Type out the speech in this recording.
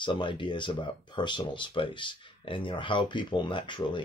some ideas about personal space and, you know, how people naturally